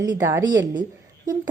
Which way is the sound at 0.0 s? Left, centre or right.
Centre.